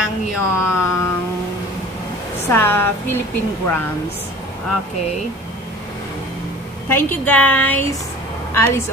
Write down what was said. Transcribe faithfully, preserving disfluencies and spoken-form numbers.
Yung sa Philippine grams. Okay. Thank you guys. Alice.